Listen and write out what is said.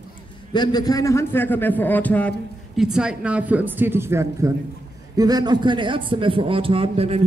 Werden wir keine Handwerker mehr vor Ort haben, die zeitnah für uns tätig werden können. Wir werden auch keine Ärzte mehr vor Ort haben, denn ein